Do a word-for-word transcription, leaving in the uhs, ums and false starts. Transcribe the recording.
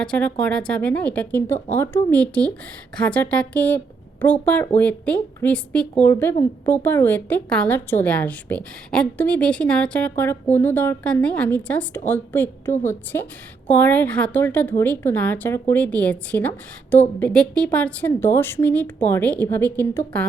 নাড়াচাড়া করা যাবে না, এটা কিন্তু অটোমেটিক খাজাটাকে প্রপার ওয়েতে ক্রিস্পি করবে এবং প্রপার ওয়েতে কালার চলে আসবে। একদমই বেশি নাড়াচাড়া করার কোনো দরকার নেই। আমি জাস্ট অল্প একটু হচ্ছে কড়াইয়ের হাতলটা ধরে একটু নাড়াচাড়া করে দিয়েছিলাম। তো দেখতেই পারছেন দশ মিনিট পরে এভাবে কিন্তু।